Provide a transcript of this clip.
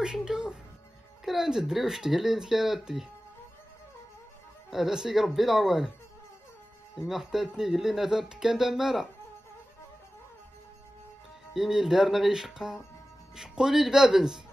Wac ntuf? Kra n tdriwct tgellint ka rad tg. Ad as ig Ṛebbi lɛwan. Imma ḥtta ntni igellin hat ar tekkan tammara. Imil darnɣ icqqa, cqqun id bab-ns.